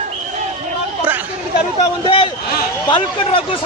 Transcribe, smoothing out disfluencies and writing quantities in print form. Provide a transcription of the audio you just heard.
జరుగుతూ ఉంది. Bulk drug.